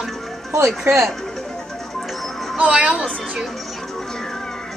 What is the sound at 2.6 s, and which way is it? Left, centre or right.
Speech, right.